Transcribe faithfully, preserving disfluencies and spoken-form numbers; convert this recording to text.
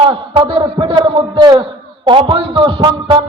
তাদের পেটের মধ্যে অবৈধ সন্তান।